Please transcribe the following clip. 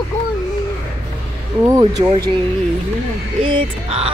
Ooh, Georgie. It's